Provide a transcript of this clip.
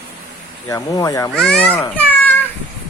อย่ามั่ว อย่ามั่ว